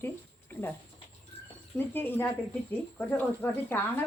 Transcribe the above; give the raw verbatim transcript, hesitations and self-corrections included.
ഉണ്ടോ? എന്നിട്ട് ഇതിനകത്ത് ഇട്ടിട്ട് കുറച്ച് കുറച്ച് ചാണകം.